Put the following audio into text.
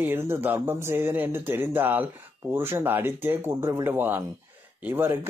இருந்து தர்மம் செய்தேன் என்று தெரிந்தால் புருஷன் அடித்தே கொன்று விடுவான். இவருக்கு